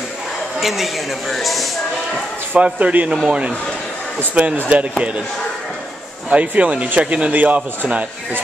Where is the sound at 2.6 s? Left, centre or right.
Right.